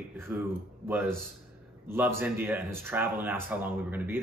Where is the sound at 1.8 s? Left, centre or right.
Centre.